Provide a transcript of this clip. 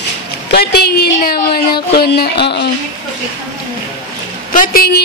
Patingin naman ako na, oo. Patingin.